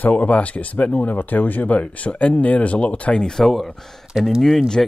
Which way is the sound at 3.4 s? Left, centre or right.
Centre.